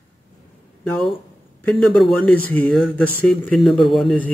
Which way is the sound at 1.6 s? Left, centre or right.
Centre.